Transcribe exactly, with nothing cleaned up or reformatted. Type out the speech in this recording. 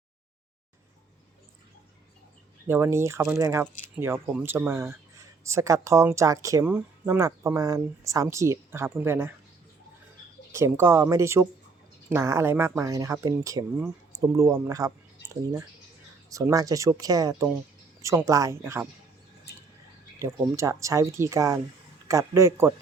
เดี๋ยววันนี้ครับเพื่อนๆครับ เดี๋ยวผมจะมา สกัดทองจากเข็มน้ำหนักประมาณ สาม ขีดนะครับเพื่อนๆนะ เข็มก็ไม่ได้ชุบ หนาอะไรมากมายนะครับ เป็นเข็มรวมๆนะครับ ตัวนี้นะ ส่วนมากจะชุบแค่ตรงช่วงปลายนะครับ เดี๋ยวผมจะใช้วิธีการกัดด้วยกด